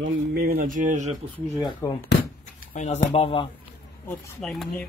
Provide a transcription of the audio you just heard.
Miejmy nadzieję, że posłuży jako fajna zabawa od najmniej.